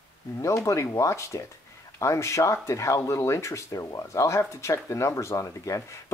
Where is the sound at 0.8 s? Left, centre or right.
Left.